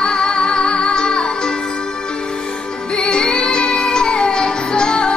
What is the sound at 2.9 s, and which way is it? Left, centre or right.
Music, left.